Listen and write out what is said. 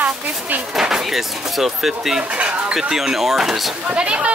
50. Okay, so 50 on the oranges. Ganito.